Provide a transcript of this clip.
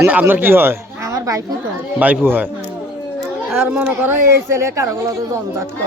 আপনার কি হয়? আমার বাইকু তো। বাইফু হয়। আর মনে করো এই ছেলে কারো গুলো তো জঞ্জাট।